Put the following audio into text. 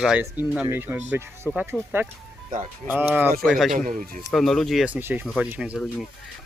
Jest inna, mieliśmy być w Suchaczu, tak? Tak, A pojechaliśmy. Pełno ludzi jest. Pełno ludzi jest, nie chcieliśmy chodzić między ludźmi.